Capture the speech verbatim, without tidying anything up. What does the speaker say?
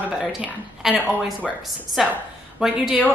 A better tan, and it always works. So what you do